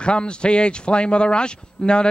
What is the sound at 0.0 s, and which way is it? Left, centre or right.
Speech, left.